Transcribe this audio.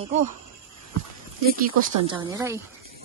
यो के कस्तो हुन्छ भनेर।